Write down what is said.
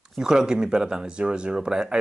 You couldn't give me better than a 0-0, but I